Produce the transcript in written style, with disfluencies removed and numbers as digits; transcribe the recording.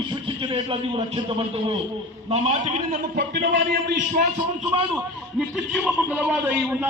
విశ్వసించిన యెడల నీవు రక్షించబడదువు. నా మాట విని నన్ను పంపిన వాని యందు విశ్వాసం ఉంచువాడు నిత్య జీవము గలవాడై ఉన్నాడు.